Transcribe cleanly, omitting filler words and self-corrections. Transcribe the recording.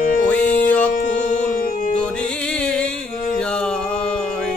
ওই অকুল দরিয়ায়।